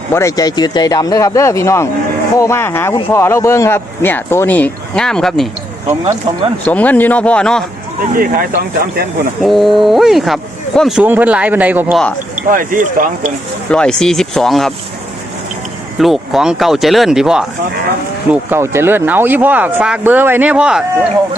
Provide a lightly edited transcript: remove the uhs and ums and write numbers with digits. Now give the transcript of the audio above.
บ่ได้ใจจืดใจดำเด้อครับเด้อพี่น้องโทรมาหาคุณพ่อเราเบิ้งครับเนี่ยตัวนี้งามครับนี่ สมเงินสมเงิน สมเงินอยู่เนาะพ่อเนาะ ตะกี้ขาย2-3 แสนพุ่น โอ้ยครับ ความสูงเพิ่นหลายปานใดก็พ่อ 142ตัวนี้ 142ครับ ลูกของเก่าเจริญที่พ่อ ครับครับ ลูกเก่าเจริญเอาอีพ่อฝากเบอร์ไว้เนี่ยพ่อ 06